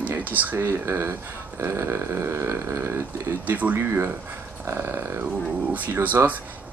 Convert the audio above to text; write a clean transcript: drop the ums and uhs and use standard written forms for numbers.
Qui serait dévolue aux philosophes.